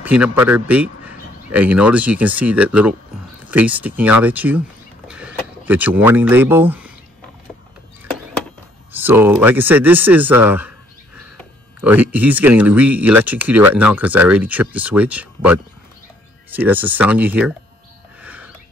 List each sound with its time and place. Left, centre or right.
0.0 s a man's voice: centre
8.9 s speech: centre
18.2 s bird: centre